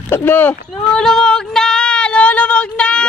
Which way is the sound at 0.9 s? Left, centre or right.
Centre.